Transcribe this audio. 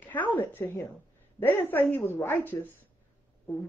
Counted to him. They didn't say he was righteous.